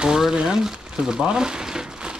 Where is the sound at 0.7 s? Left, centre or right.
Right.